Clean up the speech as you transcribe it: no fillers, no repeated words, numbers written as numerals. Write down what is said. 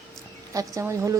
1 চামচ হলুদ।